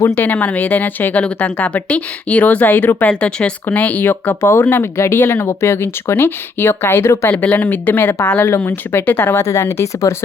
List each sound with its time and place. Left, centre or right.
0.1 s speech: left
4.1 s speech: left
7.3 s speech: left
9.4 s speech: left